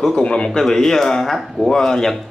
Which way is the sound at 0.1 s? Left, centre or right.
Left.